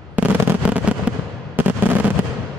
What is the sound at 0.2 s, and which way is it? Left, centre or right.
Fireworks, centre.